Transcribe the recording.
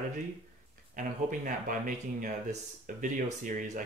And I'm hoping that by making this video series, I